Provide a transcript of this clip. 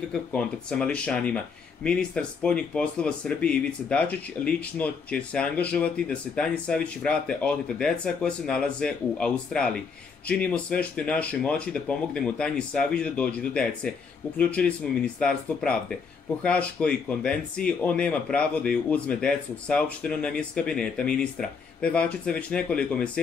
Nikakav kontakt sa mališanima. Ministar spoljnih poslova Srbije Ivica Dačić lično će se angažovati da se Tanji Savić vrate oteta deca koja se nalaze u Australiji. Činimo sve što je u našoj moći da pomognemo Tanji Savić da dođe do dece. Uključili smo Ministarstvo pravde. Po Haškoj konvenciji on nema pravo da joj uzme decu, saopšteno nam je iz kabineta ministra. Pevačica već nekoliko meseci